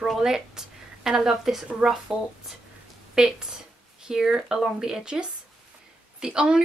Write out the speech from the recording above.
Bralette, and I love this ruffled bit here along the edges. The only